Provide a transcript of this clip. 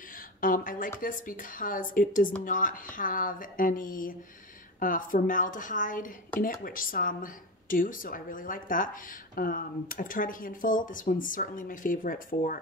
I like this because it does not have any formaldehyde in it, which some do, so I really like that. I've tried a handful. This one's certainly my favorite for